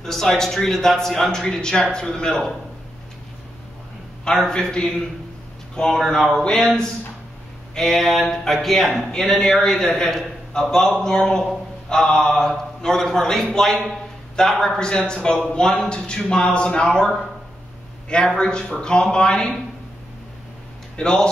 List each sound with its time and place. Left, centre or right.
0.0 s speech: centre
4.2 s a man's voice: centre
18.1 s speech: centre
20.9 s speech: centre